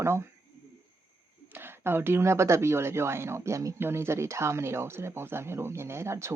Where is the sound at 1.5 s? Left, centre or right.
Right.